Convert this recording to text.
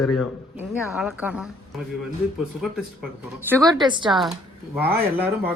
தெரியும். எங்க ஆளக்கானோம்? உனக்கு வந்து இப்போ சுகர் டெஸ்ட் பார்க்க போறோம். சுகர் டெஸ்டா? வா எல்லாரும்.